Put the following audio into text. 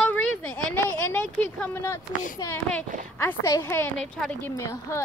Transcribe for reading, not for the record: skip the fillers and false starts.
No reason. And they keep coming up to me saying, hey. I say hey, and they try to give me a hug.